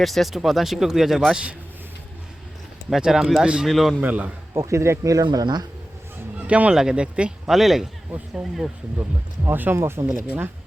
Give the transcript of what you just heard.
শ্রেষ্ঠ প্রধান শিক্ষক 2022 বেচারাম দাস। মিলন মেলা, প্রকৃতির এক মিলন মেলা না? কেমন লাগে দেখতে? ভালোই লাগে, অসম্ভব সুন্দর লাগে, অসম্ভব সুন্দর লাগে না?